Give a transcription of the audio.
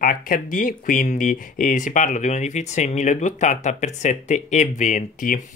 HD, quindi si parla di una definizione 1280x720.